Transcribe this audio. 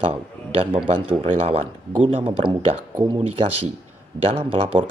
Dan membantu relawan guna mempermudah komunikasi dalam melaporkan.